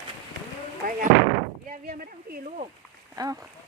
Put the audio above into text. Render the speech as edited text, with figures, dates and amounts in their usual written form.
ไปยับเวียเวียมาทั้งพี่ลูก เอ้า